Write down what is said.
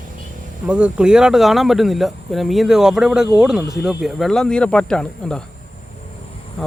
നമുക്ക് ക്ലിയറായിട്ട് കാണാൻ പറ്റുന്നില്ല. പിന്നെ മീൻ അവിടെ ഇവിടെയൊക്കെ ഓടുന്നുണ്ട്. സിലോപ്പിയ വെള്ളം തീരെ പറ്റാണ് കണ്ടോ.